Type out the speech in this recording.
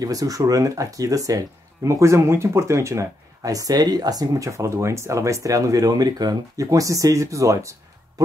Ele vai ser o showrunner aqui da série. E uma coisa muito importante, né? A série, assim como eu tinha falado antes, ela vai estrear no verão americano e com esses 6 episódios.